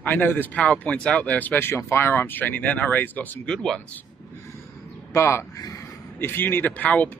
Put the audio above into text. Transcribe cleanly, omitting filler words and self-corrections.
I know there's PowerPoints out there, especially on firearms training. The NRA's got some good ones. But if you need a